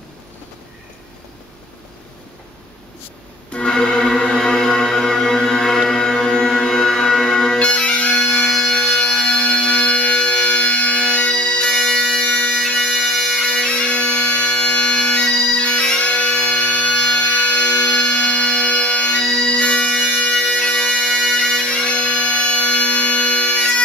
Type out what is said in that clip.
(no speech)